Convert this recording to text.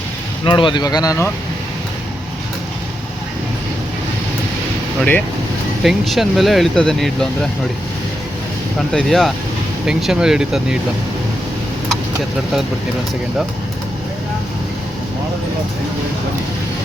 ನೋಡ್ಬೋದು ಇವಾಗ ನಾನು ನೋಡಿ, ಟೆನ್ಷನ್ ಮೇಲೆ ಎಳಿತದೆ ನೀಡ್ಲು. ಅಂದರೆ ನೋಡಿ, ಕಾಣ್ತಾ ಇದೆಯಾ? ಟೆನ್ಷನ್ ಮೇಲೆ ಎಳೀತದೆ ನೀಡ್ಲು. ಥ್ರೆಡ್ ತೆಗೆದ್ಬಿಡ್ತೀನಿ ಒಂದು ಸೆಕೆಂಡು.